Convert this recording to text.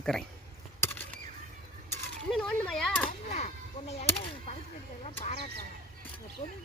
இருக்கிறேன். இன்னும் நோண்டுமாயா? உன்னை எல்லாம் எங்கள் பக்கத்து வீட்டுக்காரெல்லாம் பாராட்டுறாங்க. இந்த பொண்ணு.